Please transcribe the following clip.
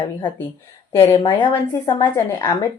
હતી. ત્યારે માહ્યાવંશી સમાજ અને આમેદ.